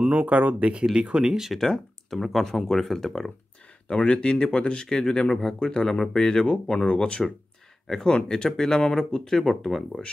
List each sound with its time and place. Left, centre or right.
0.1 s speech: right
0.9 s speech: right
2.0 s speech: centre
3.8 s speech: left; by 6.4 s centre
6.4 s speech: left
7.9 s speech: centre